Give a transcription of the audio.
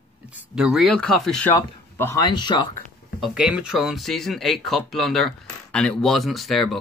It's the real coffee shop behind shock of Game of Thrones Season 8 cup blunder, and it wasn't Starbucks.